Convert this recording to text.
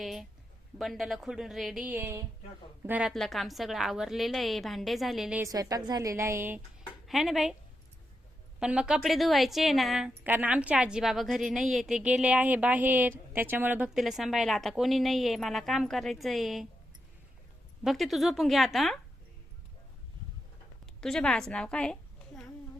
Bundle खुडून ready आहे. घरातलं काम सगळं आवरलेलं आहे, भांडे झालेले आहे, स्वयंपाक झालेला आहे, है ना बाई? पण मग कपडे धुवायचे आहे ना, कारण आमचे आजी बाबा घरी नाही आहे, ते गेले आहे बाहेर. त्याच्यामुळे भक्तीला सांभाळायला आता कोणी नाही आहे. मला काम करायचं आहे. भक्ती, तू झोपून घे आता, हं? तुझ्या बाळाचं नाव काय आहे?